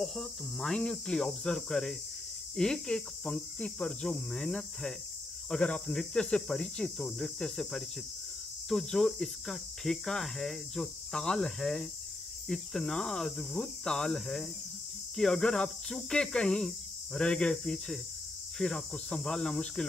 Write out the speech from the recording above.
बहुत minutely observe करें, एक एक पंक्ति पर जो मेहनत है, अगर आप नृत्य से परिचित हो, नृत्य से परिचित, तो जो इसका ठेका है, जो ताल है, इतना अद्भुत ताल है कि अगर आप चूके कहीं रह गए पीछे, फिर आपको संभालना मुश्किल।